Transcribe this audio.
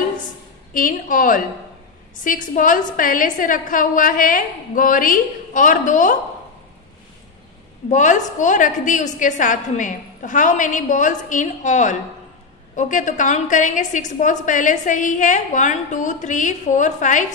In all? 6 balls पहले से रखा हुआ है गौरी और 2 बॉल्स को रख दी उसके साथ में, तो how many balls in all? Okay, तो काउंट करेंगे, 6 बॉल्स पहले से ही है, 1 2 3 4 5।